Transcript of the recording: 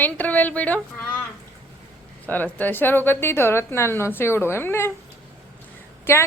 Interval પડ્યો? હા. સરસ, તો શરૂ કરી દીધો રત્નાલનો સેવડો એમને. ક્યાં?